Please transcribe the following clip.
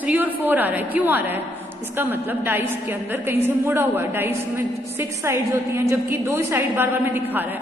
3 और 4 आ रहा है। क्यों आ रहा है? इसका मतलब डाइस के अंदर कहीं से मुड़ा हुआ है। डाइस में 6 साइड्स होती हैं, जबकि दो ही साइड बार बार में दिखा रहा है।